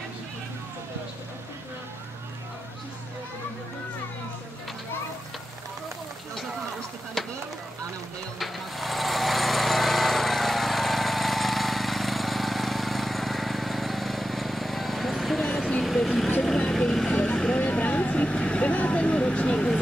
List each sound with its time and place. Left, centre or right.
7.2 s chop: centre
8.4 s jackhammer: centre
15.8 s vehicle: centre